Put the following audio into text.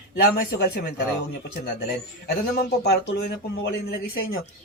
Lamay, sugal, cemetery, huwag niyo po siyang dadalhin. Ito naman po, para tuloy na po mawala yung nilagay sa inyo.